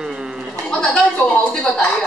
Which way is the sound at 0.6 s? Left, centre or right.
Centre.